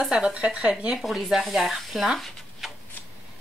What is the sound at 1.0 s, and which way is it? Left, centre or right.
Speech, centre.